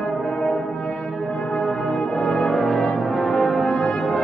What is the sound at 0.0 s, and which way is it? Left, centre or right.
Brass instrument, centre.